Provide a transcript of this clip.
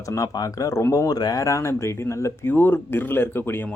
பார்த்தோம்னா பார்க்குறேன். ரொம்பவும் ரேரான ப்ரீடு, நல்ல பியூர் கிர்ல இருக்கக்கூடிய.